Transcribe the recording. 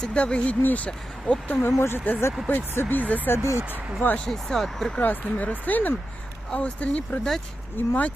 Завжди вигідніше. Оптом ви можете закупити собі, засадити ваш сад прекрасними рослинами, а остальні продати і мати.